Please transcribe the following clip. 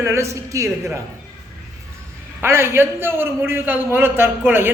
சிக்கி இருக்கிறாங்க. ஆனால் எந்த ஒரு முடிவுக்கு அது முதல்ல தற்கொலை.